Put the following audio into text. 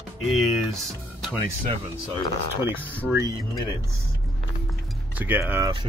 Is 27, so that's 23 minutes to get a